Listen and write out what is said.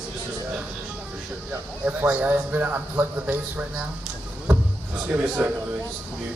Just a definition for sure. FYI, I'm going to unplug the bass right now. Just give me a second, let me just mute.